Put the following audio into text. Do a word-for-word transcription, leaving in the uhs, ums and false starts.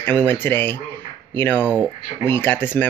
And we went today. You know, we got this